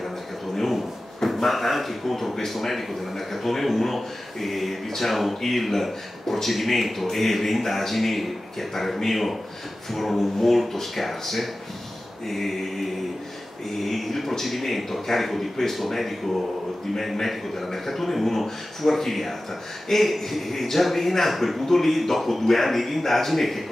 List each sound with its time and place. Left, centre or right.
0.6 s a sound: centre
1.2 s speech: centre
12.3 s mantra: centre
13.7 s speech: centre